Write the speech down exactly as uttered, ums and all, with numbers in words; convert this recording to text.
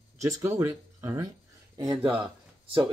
Just go with it, all right? And uh, so.